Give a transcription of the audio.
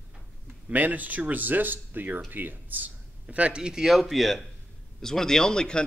managed to resist the Europeans. In fact, Ethiopia is one of the only countries